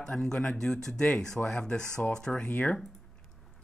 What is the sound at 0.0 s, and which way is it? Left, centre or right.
Speech, centre.